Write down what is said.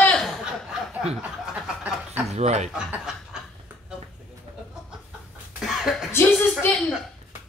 She's right. Jesus didn't.